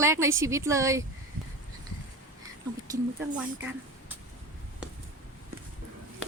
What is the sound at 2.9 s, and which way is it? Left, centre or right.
Speech, centre.